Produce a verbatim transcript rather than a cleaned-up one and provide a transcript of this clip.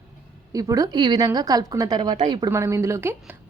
ఇప్పుడు ఈ విధంగా కలుపుకున్న తర్వాత ఇప్పుడు మనం ఇందులోకి